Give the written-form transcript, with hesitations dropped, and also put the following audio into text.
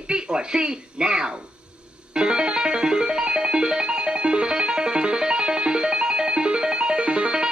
B, or C now.